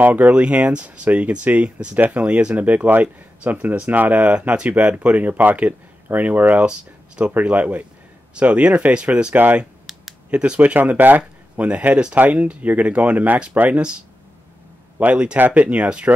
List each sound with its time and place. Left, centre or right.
0.0 s speech: right
0.3 s speech: right
9.9 s computer keyboard: centre
10.3 s speech: centre
10.6 s speech: right
11.6 s speech: right
15.0 s speech: right
15.6 s speech: right